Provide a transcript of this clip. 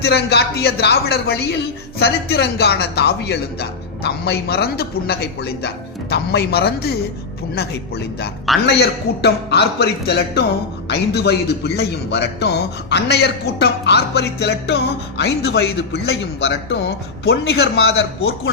சரித்திரங்காட்டிய திராவிடர் வழியில் சரித்திரங்கான தாவி எழுந்தார். தம்மை மறந்து புன்னகை பொழிந்தார். தம்மை மறந்து புன்னகை பொழிந்தார். அன்னையர் கூட்டம் ஆர்ப்பரித்தலட்டும், 5 வயது பிள்ளையும் வரட்டும். அன்னையர் கூட்டம் ஆர்ப்பரித்தலட்டும், 5 வயது பிள்ளையும் வரட்டும். பொன்னிகர் மாதர் போர்க்குண.